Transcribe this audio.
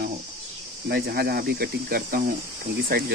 हो। मैं जहाँ जहाँ भी कटिंग करता हूँ फंगीसाइड।